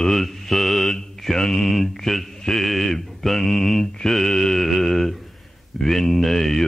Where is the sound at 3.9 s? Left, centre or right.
Centre.